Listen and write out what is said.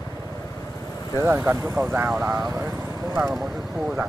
Phía gần gần chỗ cầu Rào là cũng là một cái khu giảng.